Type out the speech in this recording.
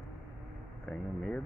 Tenho medo.